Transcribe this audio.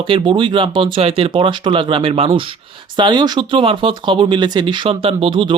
ব্লকের বড়ুই গ্রাম পঞ্চায়েতের পরাশটোলা গ্রামের মানুষ। স্থানীয় সূত্র মারফত খবর মিলেছে, নিঃসন্তান বধূ।